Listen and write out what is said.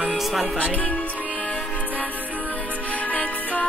Spotify.